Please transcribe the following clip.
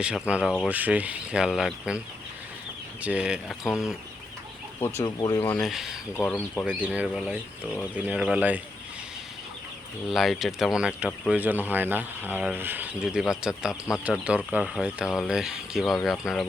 আপনারা অবশ্যই খেয়াল রাখবেন যে এখন প্রচুর পরিমাণে গরম পড়ে দিনের বেলায়, তো দিনের বেলায় লাইটের তেমন একটা প্রয়োজন হয় না। আর যদি বাচ্চার তাপমাত্রার দরকার হয় তাহলে কিভাবে আপনারা।